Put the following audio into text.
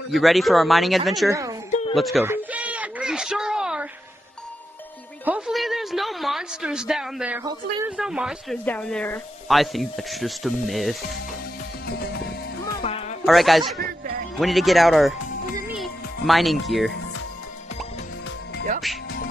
You ready for our mining adventure? Let's go. We sure are. Hopefully there's no monsters down there. Hopefully there's no monsters down there. I think that's just a myth. Alright guys, we need to get out our mining gear. Yep.